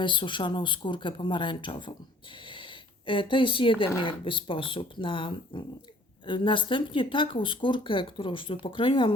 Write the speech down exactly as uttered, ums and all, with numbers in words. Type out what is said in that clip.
Suszoną skórkę pomarańczową. To jest jeden jakby sposób na... Następnie taką skórkę, którą już tu pokroiłam,